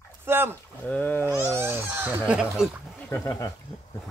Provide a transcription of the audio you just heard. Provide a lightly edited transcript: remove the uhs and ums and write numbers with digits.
Sam.